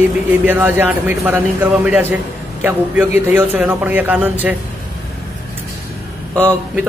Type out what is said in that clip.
એ બહેનો આજે 8 મિનિટમાં રનિંગ કરવા મળ્યા છે. ક્યાંક ઉપયોગી થયો છો એનો પણ એક આનંદ છે. મિત્રો.